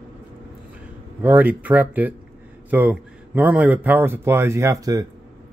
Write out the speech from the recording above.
I've already prepped it. So normally with power supplies you have to